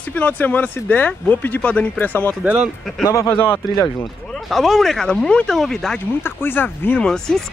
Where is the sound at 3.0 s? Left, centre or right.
Left.